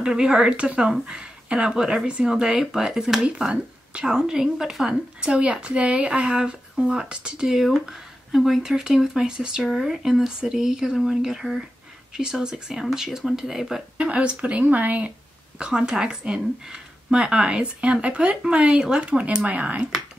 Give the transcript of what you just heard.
Gonna be hard to film and upload every single day, but it's gonna be fun. Challenging, but fun. So yeah, today I have a lot to do. I'm going thrifting with my sister in the city because I'm going to get her, she still has exams. She has one today, but I was putting my contacts in my eyes and I put my left one in my eye.